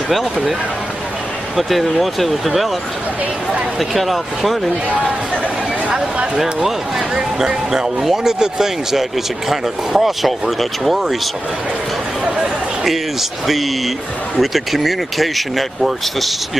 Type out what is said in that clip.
Developing it, but then once it was developed, they cut off the funding. There it was. Now, one of the things that is a kind of crossover that's worrisome is with the communication networks, this,